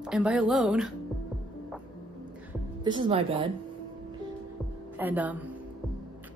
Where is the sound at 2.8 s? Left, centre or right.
Centre.